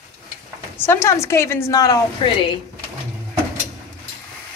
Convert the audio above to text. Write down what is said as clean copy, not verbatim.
Sometimes caving's not all pretty.